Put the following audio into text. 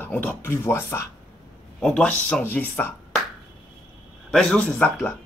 On ne doit plus voir ça. On doit changer ça. Mais ce sont ces actes-là.